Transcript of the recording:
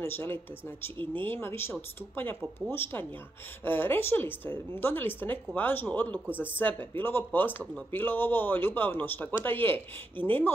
Ne želite, znači, i nema više odstupanja, popuštanja. Rešili ste, donijeli ste neku važnu odluku za sebe, bilo ovo poslovno, bilo ovo ljubavno, šta god da je. I nema